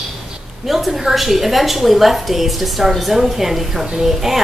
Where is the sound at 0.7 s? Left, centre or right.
Centre.